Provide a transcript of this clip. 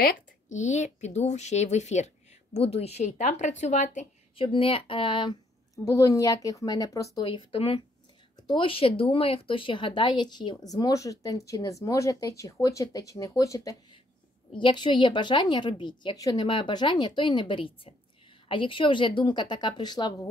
І піду ще й в ефір. Буду ще й там працювати, щоб не було ніяких в мене простоїв. Тому хто ще думає, хто ще гадає, чи зможете, чи не зможете, чи хочете, чи не хочете. Якщо є бажання, робіть. Якщо немає бажання, то й не беріться. А якщо вже думка така прийшла в